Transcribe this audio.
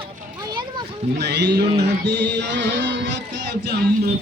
Nile నదిలో ఒక జమ్ము.